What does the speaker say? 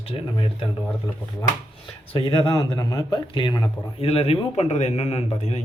நம்ம எடுத்து அங்கிட்டு ஓரத்தில் போட்டுடலாம். ஸோ இதை தான் வந்து நம்ம இப்போ க்ளீன் பண்ண போகிறோம். இதில் ரிமூவ் பண்ணுறது என்னென்னு பார்த்தீங்கன்னா,